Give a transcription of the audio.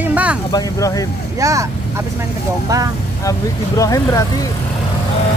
Bang. Abang Ibrahim. Ya, habis main ke Jombang. Ibrahim berarti.